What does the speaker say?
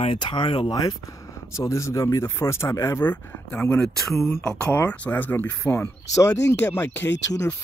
My entire life. So this is gonna be the first time ever that I'm gonna tune a car. So that's gonna be fun. So I didn't get my KTuner